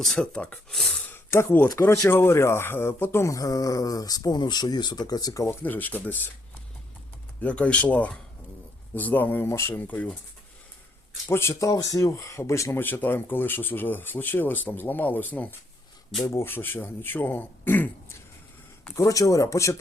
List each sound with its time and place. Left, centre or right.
0.0 s speech: centre
0.3 s speech: centre
1.1 s speech: left
3.3 s speech: left
5.5 s speech: left
7.4 s speech: left
9.5 s speech: left
9.7 s speech: left
11.3 s speech: left
11.7 s speech: left
12.7 s speech: left
16.2 s speech: left
16.5 s speech: left
18.9 s speech: left